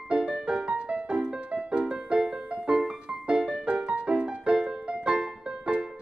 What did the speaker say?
(no speech)